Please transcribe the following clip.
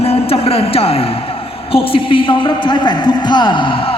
จำเริญใจ 60 ปีน้องรับใช้แฟนทุกท่าน